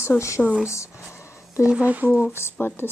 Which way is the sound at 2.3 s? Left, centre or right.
Left.